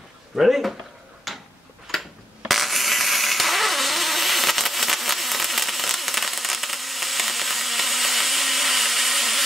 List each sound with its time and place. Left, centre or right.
0.4 s speech: centre
1.3 s tick-tock: centre
2.0 s a sound: centre